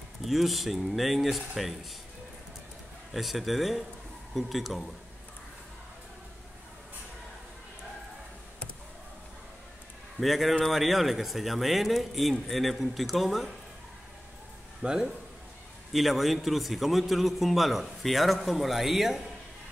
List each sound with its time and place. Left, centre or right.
0.2 s a man's voice: centre
3.1 s a man's voice: centre
10.1 s a man's voice: centre
14.8 s a man's voice: centre
15.9 s a man's voice: centre